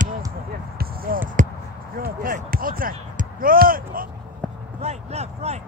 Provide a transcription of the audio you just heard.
Beautiful. Good. Good. Play. Outside. Good. Right, left, right.